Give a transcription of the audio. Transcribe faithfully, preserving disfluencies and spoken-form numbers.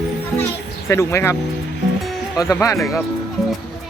สนุกไหมครับ ขอสัมภาษณ์หน่อยครับ